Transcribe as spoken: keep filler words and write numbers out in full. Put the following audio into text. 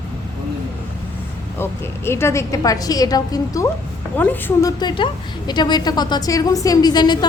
ওকে, এটা দেখতে পাচ্ছি, এটাও কিন্তু অনেক সুন্দর। তো এটা এটা ওয়েটটা কত আছে? এরকম সেম ডিজাইনে তো।